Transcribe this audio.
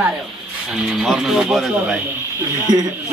अनि मर्नु त पऱ्यो त भाइ।